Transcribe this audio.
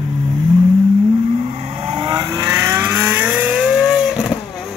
(no speech)